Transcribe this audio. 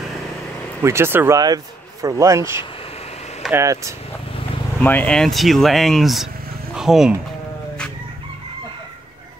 We just arrived for lunch at my Auntie Lang's home.